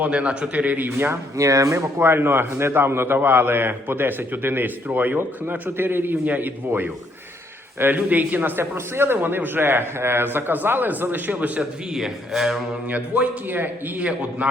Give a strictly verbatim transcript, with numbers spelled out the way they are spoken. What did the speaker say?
На чотири рівня. Е, Ми буквально недавно давали по десять одиниць тройок на чотири рівня і двойок. Е, Люди, які нас це просили, вони вже е, заказали. Залишилося дві е, двойки і одна.